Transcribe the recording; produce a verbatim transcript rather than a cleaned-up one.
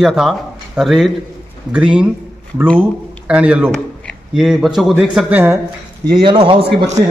किया था red, green, blue and yellow. ये बच्चों को देख सकते हैं, ये येलो हाउस के बच्चे हैं।